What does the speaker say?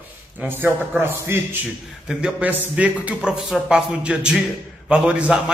Um Celta CrossFit, entendeu? Para ver o que o professor passa no dia a dia, valorizar mais.